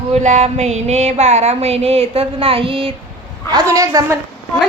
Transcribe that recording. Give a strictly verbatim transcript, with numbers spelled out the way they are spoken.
बाबूला महिने बारा महिने येतच नाहीत. अजून एकदा म्हण म्हण.